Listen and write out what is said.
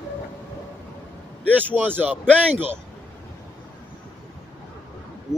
This one's a banger.